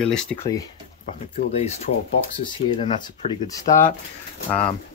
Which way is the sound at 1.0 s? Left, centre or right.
Left.